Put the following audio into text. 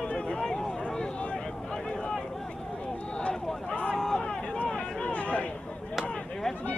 There has to be.